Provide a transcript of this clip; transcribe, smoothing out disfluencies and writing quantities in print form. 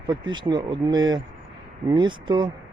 Фактично одне місто.